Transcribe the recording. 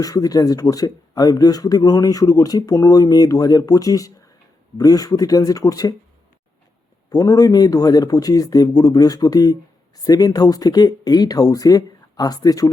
বৃহস্পতি ট্রানজিট করছে। আমি বৃহস্পতি গ্রহ নিয়েই শুরু করছি। 15ই মে 2025 বৃহস্পতি ট্রানজিট করছে। 15ই মে 2025 দেবগুরু বৃহস্পতি 7th house থেকে 8 হাউসে আসতে চলে।